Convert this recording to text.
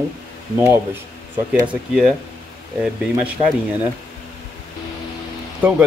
novas. Só que essa aqui é bem mais carinha, né? Então, galera,